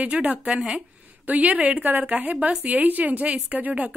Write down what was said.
ये जो ढक्कन है तो ये रेड कलर का है, बस यही चेंज है। इसका जो ढक्कन।